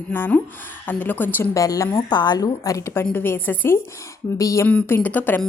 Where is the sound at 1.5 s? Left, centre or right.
Left.